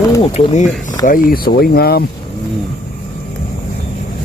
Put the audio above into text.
โอ้ตัวนี้ใสสวยงาม